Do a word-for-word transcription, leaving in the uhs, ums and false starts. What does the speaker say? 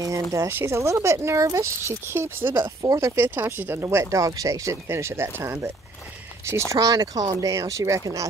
And uh, she's a little bit nervous. She keeps, this is about the fourth or fifth time she's done the wet dog shake. She didn't finish it that time, but she's trying to calm down. She recognizes